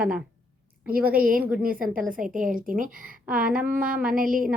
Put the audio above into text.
ಇವಾಗ ಏನು good news ಅಂತಲೂ ಸಹಿತ ಹೇಳ್ತೀನಿ. ನಮ್ಮ ಮನೇಲಿ.